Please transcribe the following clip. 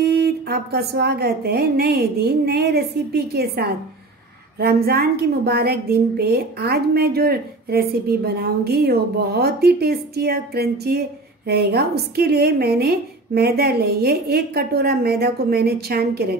आपका स्वागत है नए दिन नए रेसिपी के साथ। रमज़ान की मुबारक दिन पे आज मैं जो रेसिपी बनाऊंगी वो बहुत ही टेस्टी और क्रंची रहेगा। उसके लिए मैंने मैदा ली है, एक कटोरा मैदा को मैंने छान के रख।